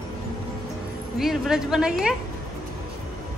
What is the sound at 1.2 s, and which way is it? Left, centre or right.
Speech, centre.